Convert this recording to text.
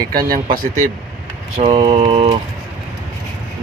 Kanyang positive. So,